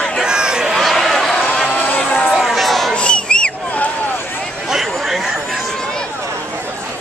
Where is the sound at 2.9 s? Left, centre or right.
Left.